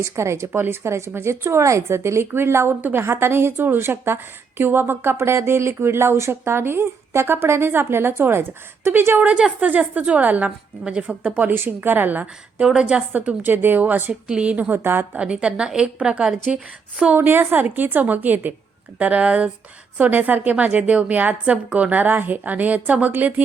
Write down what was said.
करायचे. पॉलिश करायचे म्हणजे चोळायचं. ते लिक्विड लावून तुम्ही हाताने हे चोळू शकता किंवा मग कपड्याने लिक्विड लावू शकता आणि त्या कपड्यानेच आपल्याला चोळायचं. तुम्ही जेवढं जास्त जास्त चोळाल ना, म्हणजे फक्त पॉलिशिंग कराल ना, तेवढं जास्त तुमचे देव असे क्लीन होतात आणि त्यांना एक प्रकारची सोन्यासारखी चमक येते. तर सोन्यासारखे माझे देव मी आज चमकवणार आहे आणि चमकलेत.